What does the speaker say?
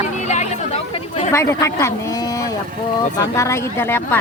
ಬಡ್ಡಿ ಕಟ್ಟಮ್ಮೆ ಯಪ್ಪೋ, ಬಂಗಾರ ಆಗಿದ್ದಲ್ಲ ಯಪ್ಪ.